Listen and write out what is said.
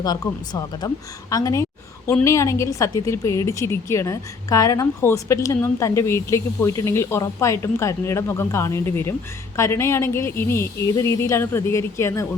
ാർക്കും സ്വാഗതം. അങ്ങനെ ഉണ്ണിയാണെങ്കിൽ സത്യത്തിൽ പേടിച്ചിരിക്കുകയാണ്. കാരണം ഹോസ്പിറ്റലിൽ നിന്നും തന്റെ വീട്ടിലേക്ക് പോയിട്ടുണ്ടെങ്കിൽ ഉറപ്പായിട്ടും കരുണയുടെ മുഖം കാണേണ്ടി വരും. കരുണയാണെങ്കിൽ ഇനി ഏത് രീതിയിലാണ് പ്രതികരിക്കുക എന്ന്.